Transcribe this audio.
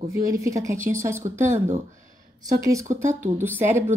Viu? Ele fica quietinho só escutando, só que ele escuta tudo. O cérebro